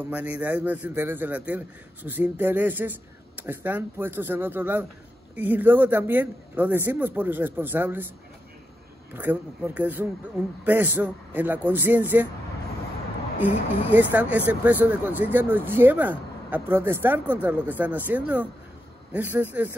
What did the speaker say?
Humanidad, no es interés de la tierra. Sus intereses están puestos en otro lado. Y luego también lo decimos por irresponsables, porque es un peso en la conciencia y ese peso de conciencia nos lleva a protestar contra lo que están haciendo. Es